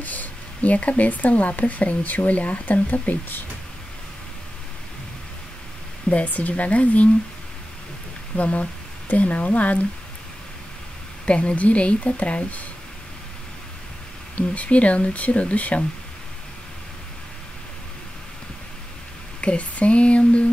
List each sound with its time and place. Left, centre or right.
0.0 s speech: left
6.1 s speech: left
8.4 s speech: left
11.2 s speech: left
14.3 s speech: left
19.4 s speech: left